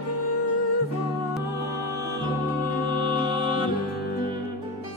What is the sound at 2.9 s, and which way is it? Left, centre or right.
Music, centre.